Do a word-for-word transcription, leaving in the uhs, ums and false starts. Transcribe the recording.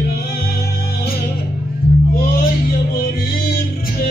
Voy a morir.